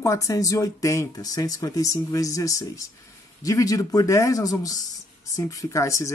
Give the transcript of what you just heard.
480, 155 vezes 16. Dividido por 10, nós vamos simplificar esses